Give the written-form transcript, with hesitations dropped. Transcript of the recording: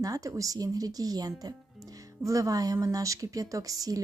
Усі інгредієнти. Вливаємо наш кип'яток сіль.